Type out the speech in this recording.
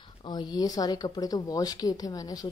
ये सारे कपड़े तो वॉश किए थे मैंने।